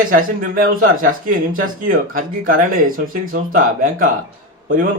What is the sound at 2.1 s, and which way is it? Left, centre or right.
A man's voice, right.